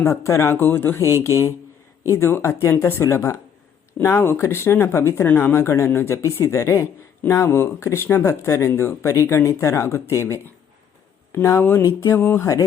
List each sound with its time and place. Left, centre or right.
0.1 s speech: left
1.0 s speech: left
6.4 s speech: left
11.6 s speech: left
12.1 s speech: left
12.4 s speech: left